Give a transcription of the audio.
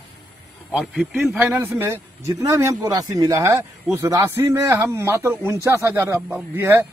और 15 फाइनेंस में जितना भी हमको राशि मिला है उस राशि में हम मात्र 49,000 भी है।